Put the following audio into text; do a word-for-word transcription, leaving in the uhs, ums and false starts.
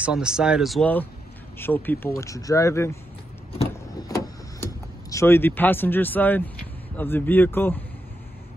On the side as well. Show people what you're driving. Show you the passenger side of the vehicle.